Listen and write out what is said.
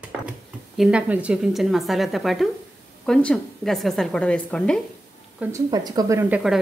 ఇందాక మీకు చూపించిన మసాలాతో పాటు కొంచెం గసగసాలు కూడా వేసుకోండి. కొంచెం పచ్చి కొబ్బరి ఉంటే కూడా.